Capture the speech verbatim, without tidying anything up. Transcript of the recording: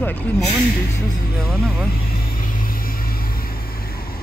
Got to clean my windows, this as well, I never.